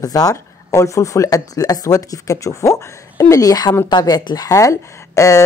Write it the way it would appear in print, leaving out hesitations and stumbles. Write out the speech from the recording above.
البزار أو الفلفل الأسود كيف كتشوفوا، مليحة من طبيعة الحال.